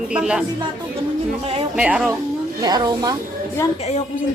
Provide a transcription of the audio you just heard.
Kandila. Ibang kandila to, ganun yun. Kaya ayaw ko May aroma. Yan, kaya ayaw ko.